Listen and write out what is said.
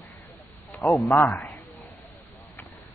Oh my.